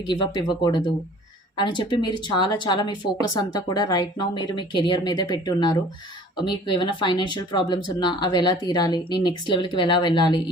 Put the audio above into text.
Give up ఇవ్వకూడదు అని చెప్పి మీరు చాలా చాలా మీ ఫోకస్ అంతా కూడా రైట్ now మీరు మీ కెరియర్ మీదే పెట్టున్నారు. మీకు ఏమైనా ఫైనాన్షియల్ ప్రాబ్లమ్స్ ఉన్నా అవి ఎలా తీరాలి, నేను నెక్స్ట్ లెవెల్కి ఎలా వెళ్ళాలి.